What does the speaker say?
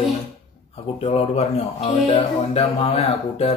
ആ കുട്ടികളോട് പറഞ്ഞോ? അവന്റെ അമ്മാവൻ ആ കൂട്ടുകാരൻ.